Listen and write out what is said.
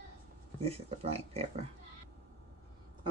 This is the black pepper.